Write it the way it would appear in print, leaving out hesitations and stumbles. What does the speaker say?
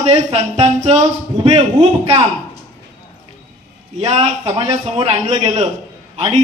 संतांचं हुबेहूब काम या समाजासमोर आणलं गेलं आणि.